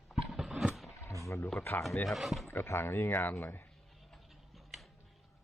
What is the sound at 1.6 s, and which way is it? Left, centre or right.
Speech, left.